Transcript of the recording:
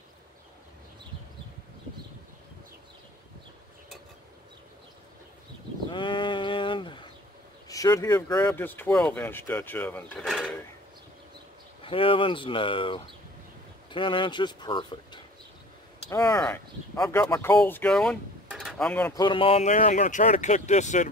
And should he have grabbed his 12-inch Dutch oven today? Heavens no. 10 inches, perfect. All right, I've got my coals going. I'm going to put them on there. I'm going to try to cook this at